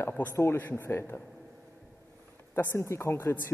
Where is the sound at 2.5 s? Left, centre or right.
Left.